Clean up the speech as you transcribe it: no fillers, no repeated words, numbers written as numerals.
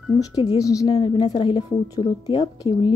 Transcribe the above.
المشكل ديال الجنجلان البنات راه الا فوتوا له الطياب كيولي.